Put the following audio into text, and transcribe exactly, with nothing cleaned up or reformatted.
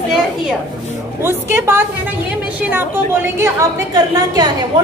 There here. उसके बाद है ना, ये मशीन आपको बोलेंगे आपने करना क्या है। वो।